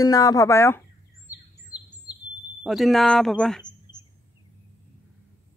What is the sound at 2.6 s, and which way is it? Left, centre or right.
Speech, centre.